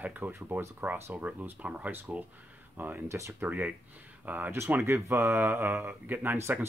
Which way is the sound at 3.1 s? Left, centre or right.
Right.